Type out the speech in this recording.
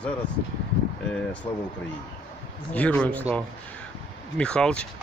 Зараз слава Україні! Героям слава. Михалыч.